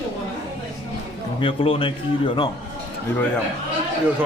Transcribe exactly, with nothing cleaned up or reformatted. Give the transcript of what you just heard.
Il mio clone Kirio no, ripetiamo. Io sono